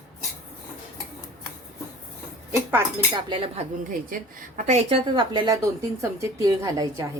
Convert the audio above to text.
एक 5 मिनिटं आपल्याला भाजून घ्यायचे. आता याच्यातच आपल्याला 2-3 चमचे तीळ घालायचे आहे.